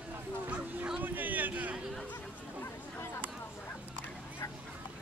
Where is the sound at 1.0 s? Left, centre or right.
Right.